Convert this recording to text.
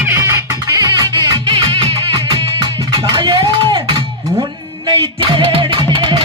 தாயே உன்னை தேடி.